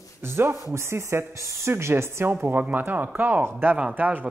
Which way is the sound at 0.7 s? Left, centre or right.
Right.